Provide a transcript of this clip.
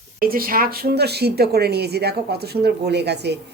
এই যে শাক সুন্দর সিদ্ধ করে নিয়েছি, দেখো কত সুন্দর গলে গেছে।